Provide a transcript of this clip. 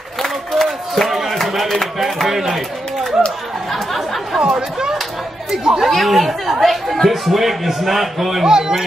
Sorry guys, I'm having a bad hair night. This wig is not going the way.